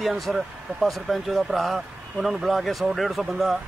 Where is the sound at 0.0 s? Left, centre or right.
Centre.